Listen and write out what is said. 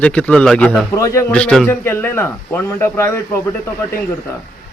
कितलो लागीं आहा? प्रोजेक्ट म्हणून डिस्टन्स? मेन्शन केल्लें ना. कोण म्हणटा प्रायवेट प्रॉपर्टी, तो कटिंग करता.